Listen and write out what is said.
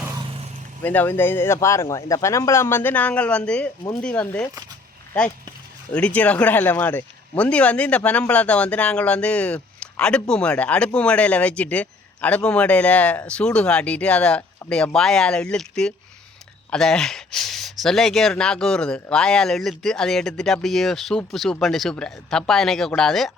இந்த இந்த இதை பாருங்க. இந்த பனம்பழம் வந்து நாங்கள் வந்து முந்தி வந்து இடிச்சிடக்கூடாது இல்லை மாடு. முந்தி வந்து இந்த பனம்பழத்தை வந்து நாங்கள் வந்து அடுப்பு மேடையில் வச்சுட்டு அடுப்பு மேடையில் சூடு காட்டிட்டு அதை அப்படியே வாயால் இழுத்து, அதை சொல்லிக்கே ஒரு நாக்கு வருது, வாயால் இழுத்து அதை எடுத்துட்டு அப்படியே சூப்பு சூப்புண்டு சூப்பு. தப்பாக நினைக்கக்கூடாது.